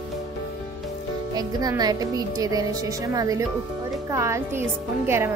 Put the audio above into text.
egg നന്നായിട്ട് beat ചെയ്തതിന് ശേഷം അതിൽ ഒരു 1/4 ടീസ്പൂൺ ഗരം